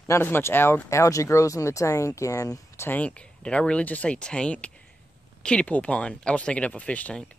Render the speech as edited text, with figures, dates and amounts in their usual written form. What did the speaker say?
Not as much algae grows in the tank, and tank. Did I really just say tank? Kiddie pool pond. I was thinking of a fish tank.